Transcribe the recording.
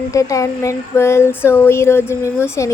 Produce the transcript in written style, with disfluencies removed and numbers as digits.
Entertainment world. So ఈరోజు మేము శని